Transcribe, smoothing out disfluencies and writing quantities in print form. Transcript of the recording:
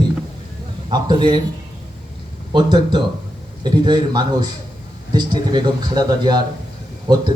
আপনাদের অত্যন্ত হৃদয়ের মানুষ দেশনেত্রী বেগম খালেদা জিয়ার অত্যন্ত।